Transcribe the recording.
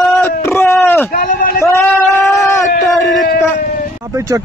यहाँ पे।